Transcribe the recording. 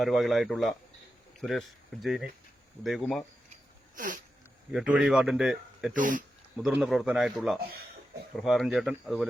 ഭാരവാഹികളായിട്ടുള്ള സുരേഷ് ഉജ്ജയിനി, ഉദയകുമാർ, എട്ടുവഴി വാർഡിന്റെ ഏറ്റവും മുതിർന്ന പ്രവർത്തകനായിട്ടുള്ള പ്രഭാകരൻ ചേട്ടൻ, അതുപോലെ.